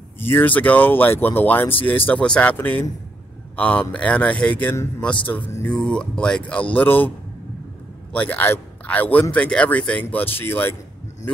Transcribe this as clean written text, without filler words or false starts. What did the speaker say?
Years ago, like when the YMCA stuff was happening, Anna Hagen must have knew like a little, like I wouldn't think everything, but she like knew.